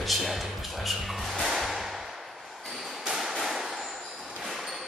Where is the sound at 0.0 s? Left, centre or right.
Centre.